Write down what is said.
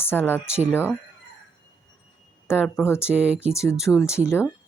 সালাদ ছিল, তারপর হচ্ছে কিছু ঝোল ছিল।